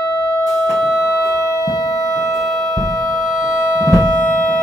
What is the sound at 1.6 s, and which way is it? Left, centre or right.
Music, left.